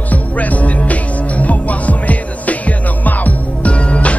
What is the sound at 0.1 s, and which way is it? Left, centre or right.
Music, left.